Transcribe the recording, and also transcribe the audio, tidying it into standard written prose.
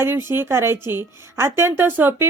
दिवशी करायची. अत्यंत सोपी.